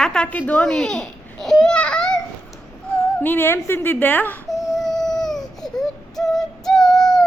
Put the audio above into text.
ಯಾಕೆ ಹಾಕಿದ್ದು? ನೀನೇನು ತಿಂದಿದ್ದೆ?